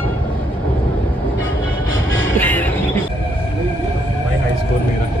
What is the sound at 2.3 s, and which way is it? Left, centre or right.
Music, centre.